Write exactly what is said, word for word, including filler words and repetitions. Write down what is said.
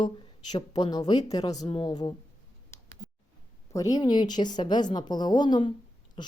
Щоб поновити розмову. Порівнюючи себе з Наполеоном,